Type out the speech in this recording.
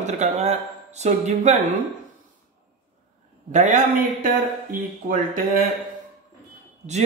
கொடுத்துருக்காங்க. So given diameter equal to